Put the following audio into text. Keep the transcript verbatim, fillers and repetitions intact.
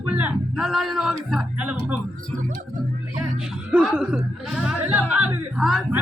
புள்ள. நல்லா என்ன வாங்க சார். நல்லா எல்லாம் பாக்குது.